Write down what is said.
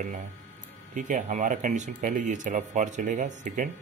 करना है, ठीक है। हमारा कंडीशन पहले ये चला, फॉर चलेगा सेकंड।